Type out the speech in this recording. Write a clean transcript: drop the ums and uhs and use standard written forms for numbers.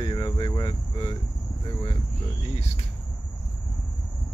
You know, they went east.